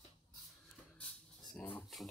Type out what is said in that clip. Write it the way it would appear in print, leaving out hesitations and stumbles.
C'est un.